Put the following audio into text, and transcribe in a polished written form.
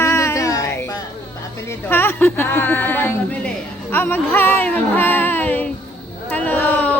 Hi. Pa-apelido. Hi. Oh, mag-hi, mag-hi. Hello.